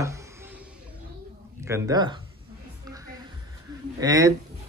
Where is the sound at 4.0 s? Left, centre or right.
Centre.